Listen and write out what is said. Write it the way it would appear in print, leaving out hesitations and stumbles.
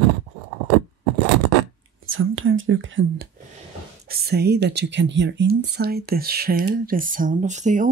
Sometimes you can say that you can hear inside the shell the sound of the